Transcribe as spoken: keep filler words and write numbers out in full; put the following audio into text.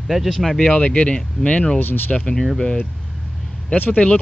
That just might be all the good minerals and stuff in here, but that's what they look